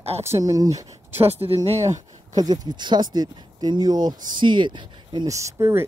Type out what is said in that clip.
Ask him and trust it in there. Because if you trust it, then you'll see it in the spirit.